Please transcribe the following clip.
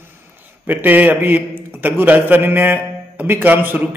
बेटे अभी तग्गू राजस्थानी ने अभी काम शुरू।